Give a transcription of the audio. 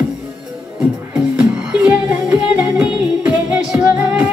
月亮月亮你别睡。